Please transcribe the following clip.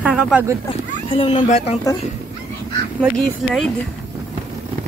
Nakakapagod. Alam ng batang to. Mag-slide.